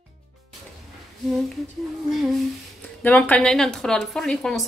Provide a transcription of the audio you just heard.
دابا بقى لنا الا ندخلوها للفرن يكون.